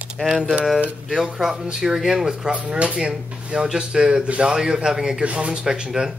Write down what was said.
And Dale Kropman's here again with Kropman Realty, and you know, just the value of having a good home inspection done.